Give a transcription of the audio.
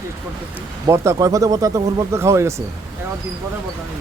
ভর্তা কয় পদে ভর্তা? তো ভর্তা খাওয়া হয়ে গেছে।